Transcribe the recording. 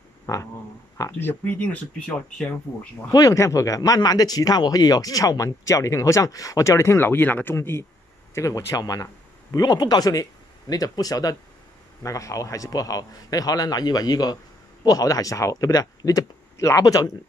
啊。就也不一定是必须要天赋，是吗？不用天赋嘅，慢慢的其他我可以有窍门教你听，好像我教你听留意那个中低，这个我窍门了。如果我不告诉你，你就不晓得那个好还是不好，你可能拿以为一个不好的还是好，对不对？你就拿不准。